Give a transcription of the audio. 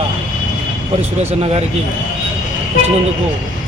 ఉప్పరి సురేష్ అన్న గారికి వచ్చినందుకు.